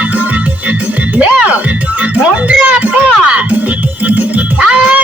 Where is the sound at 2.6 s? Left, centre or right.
Right.